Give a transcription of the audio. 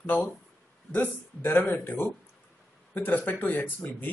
Now this derivative with respect to x will be